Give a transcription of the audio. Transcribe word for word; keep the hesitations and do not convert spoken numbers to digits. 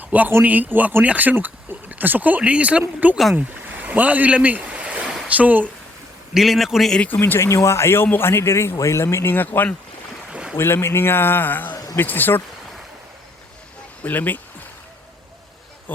Wa ko ni wa ko ni aksyon og kasuko di sila dugang. Bagay lami. So dili na ko ni i-recommend sa inyo ha. Ayaw mo ani diri, way lami ni nga kuan. Way lami ni nga beach resort. Way lami.